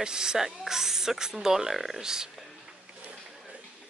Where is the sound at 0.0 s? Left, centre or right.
Centre.